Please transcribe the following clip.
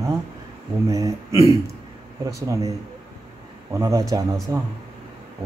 몸에 혈액순환이 원활하지 않아서.